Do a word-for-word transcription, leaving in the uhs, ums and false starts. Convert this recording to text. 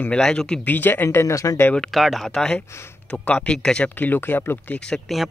मिला है, जो कि visa international debit card आता है। तो काफ़ी गजब की लुक है, आप लोग देख सकते हैं।